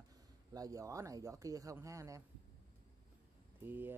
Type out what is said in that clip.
là vỏ này vỏ kia không ha anh em. Thì.